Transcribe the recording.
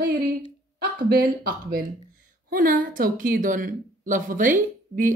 غير أقبل أقبل. هنا توكيد لفظي.